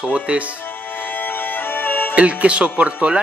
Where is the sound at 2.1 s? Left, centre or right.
Right.